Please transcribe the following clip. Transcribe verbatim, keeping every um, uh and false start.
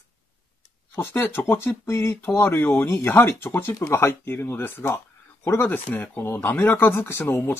そしてチョコチップ入りとあるように、やはりチョコチップが入っているのですが、これがですね、この滑らか尽くしのお餅。